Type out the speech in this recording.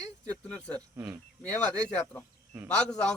చెప్తున్నారు సార్. మేము అదే చేస్తున్నాం. మాకు.